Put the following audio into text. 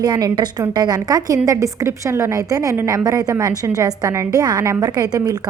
అని ఇంట్రెస్ట్ ఉంటే కనుక కింద డిస్క్రిప్షన్లోనైతే నేను నెంబర్ అయితే మెన్షన్ చేస్తానండి. ఆ నెంబర్కి అయితే మీరు.